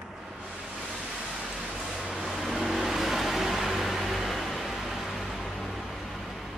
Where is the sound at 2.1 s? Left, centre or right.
Centre.